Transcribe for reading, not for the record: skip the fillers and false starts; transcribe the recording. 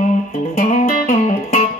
(no speech)